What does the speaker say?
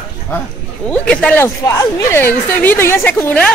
¿Ah? Uy, ¿qué tal los fans? Mire, usted vino y ya se acumularon.